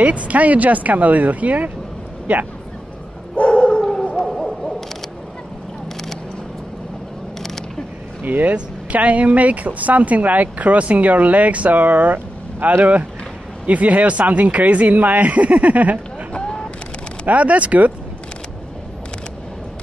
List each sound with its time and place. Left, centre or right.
0.0 s speech: right
3.4 s dog: left
3.7 s howl: centre
4.3 s hoot: centre
8.2 s speech: right
17.3 s speech: right